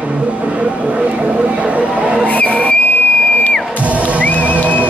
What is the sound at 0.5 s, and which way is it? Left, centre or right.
Speech, right.